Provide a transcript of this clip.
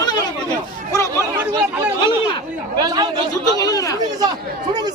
சுட்டு கொல்லுங்க.